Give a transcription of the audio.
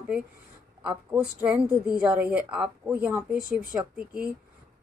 पे आपको स्ट्रेंथ दी जा रही है, आपको यहाँ पे शिव शक्ति की।